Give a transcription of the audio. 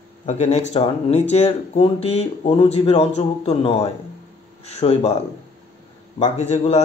Okay, next on, নিচের কোনটি অণুজীবের অন্তর্ভুক্ত নয়? শৈবাল। বাকি যেগুলো